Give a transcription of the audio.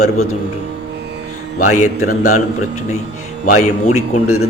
வருவதுண்டு. வாயை திறந்தாலும் பிரச்சனை, வாயை மூடிக்கொண்டு.